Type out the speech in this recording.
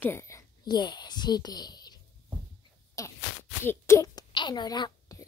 Yes, he did. And he kicked Arnold out.